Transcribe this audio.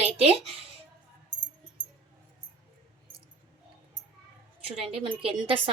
అయితే చూడండి మనకి ఎంత.